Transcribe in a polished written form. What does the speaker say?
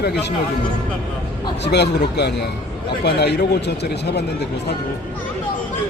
확실하게 심어주면 집에 가서 그럴 거 아니야. 아빠 나 1억 5천짜리 차 봤는데 그거 사줘.